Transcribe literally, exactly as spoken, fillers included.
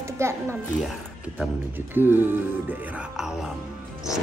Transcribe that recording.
Tiga enam. Iya, kita menuju ke daerah alam.